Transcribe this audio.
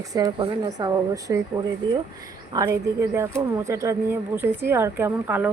Share, comment সব অবশ্যই করে দিও। আর এদিকে দেখো মোচাটা নিয়ে বসেছি, আর কেমন কালো।